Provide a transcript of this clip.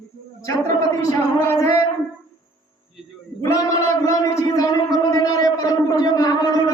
छत्रपती शाहूराजे, गुलामाला गुलामीची जाणीव करून देणारे परमपूज्य महामानव.